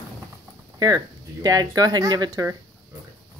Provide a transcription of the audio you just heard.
Here, Dad, go ahead and give it to her. Okay.